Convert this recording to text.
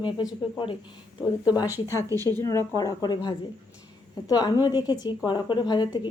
মেপে চুপে করে, তো ওদের তো বাসি থাকে, সেই জন্য ওরা কড়া করে ভাজে। তো আমিও দেখেছি কড়া করে ভাজার থেকে।